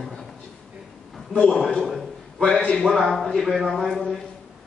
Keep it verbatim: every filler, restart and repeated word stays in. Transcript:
Buồn ở chỗ đấy. Vậy anh chị muốn làm, anh chị về làm ngay luôn đi.